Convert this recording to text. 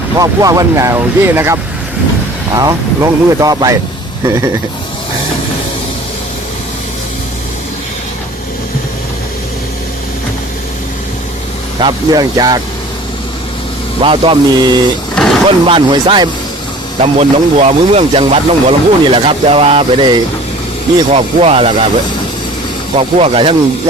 ครอบครัววันหนาวที่นะครับ เอาลงมือต่อไป ครับเนื่องจาก ว่าวต้อมนี่คนบ้านห้วยทราย ตำบลหนองบัวเมืองจังหวัดหนองบัวลำพูนี่แหละครับ แต่ว่าไปได้ มีครอบครัวแล้วก็ ครอบครัวกับทั้ง